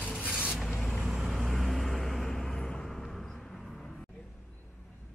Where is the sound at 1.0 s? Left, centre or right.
Centre.